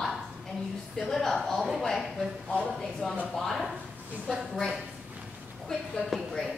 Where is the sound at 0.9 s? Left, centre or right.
Centre.